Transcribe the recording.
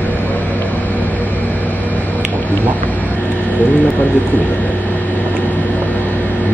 あ、うまっ。こんな感じで食うんだね。